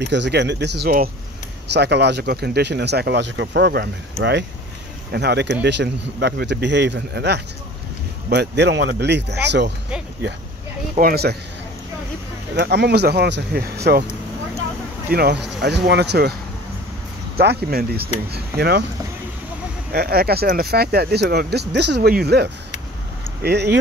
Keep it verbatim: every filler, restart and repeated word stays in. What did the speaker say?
Because again, this is all psychological condition and psychological programming, right? And how they condition black people to behave and, and act. But they don't want to believe that. So, yeah. Hold on a sec. I'm almost done. Hold on a second. Yeah. So, you know, I just wanted to document these things, you know? Like I said, and the fact that this is, this, this is where you live. You